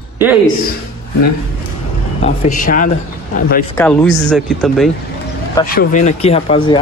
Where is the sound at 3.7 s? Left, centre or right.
Centre.